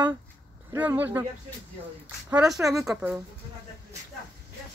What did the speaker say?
Хрен можно. Я все сделаю. Хорошо, я выкопаю. Только надо. Да, я.